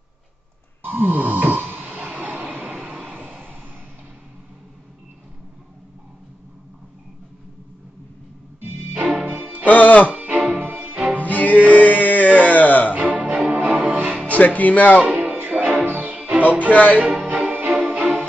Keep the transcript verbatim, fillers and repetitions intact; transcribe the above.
Uh, yeah. Check him out. Okay.